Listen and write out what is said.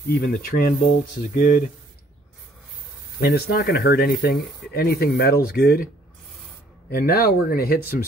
Even the Tranbolts is good. And it's not going to hurt anything. Anything metal's good. And now we're going to hit some